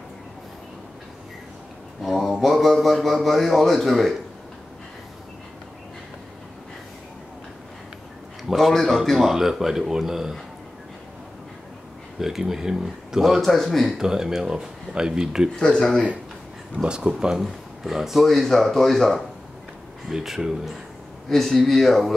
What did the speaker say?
哦，无，无，无，无，无，伊学咧做未？ Much loved by the owner. We are giving him 200 ml of IV drip. Buscopan plus 多意思啊，多意思啊。 Baytril. ACV 啊，有。